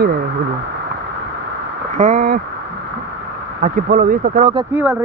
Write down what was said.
Mire, Julio. Aquí por lo visto creo que aquí va el